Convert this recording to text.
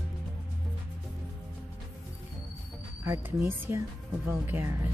Artemisia vulgaris.